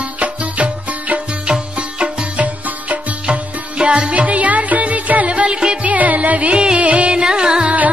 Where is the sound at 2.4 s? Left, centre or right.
Right.